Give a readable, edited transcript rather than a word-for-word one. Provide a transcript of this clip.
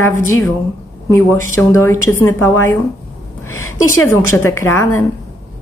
Prawdziwą miłością do ojczyzny pałają. Nie siedzą przed ekranem.